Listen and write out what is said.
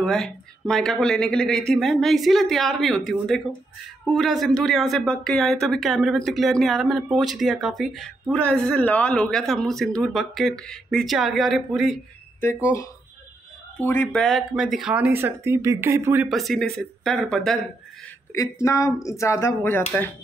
है मायका को लेने के लिए गई थी मैं इसीलिए तैयार नहीं होती हूँ। देखो पूरा सिंदूर यहाँ से बग के आए तो अभी कैमरे में तो क्लियर नहीं आ रहा, मैंने पोंछ दिया काफ़ी, पूरा ऐसे लाल हो गया था मुँह, सिंदूर बग के नीचे आ गया। और ये पूरी देखो पूरी बैक मैं दिखा नहीं सकती, भीग गई पूरी पसीने से तर बदर, इतना ज़्यादा वो हो जाता है।